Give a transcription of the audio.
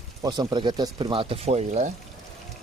O să-mi pregătesc prima dată foile.